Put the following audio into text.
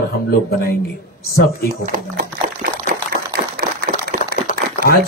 हम लोग बनाएंगे, सब एक होकर बनाएंगे। आज।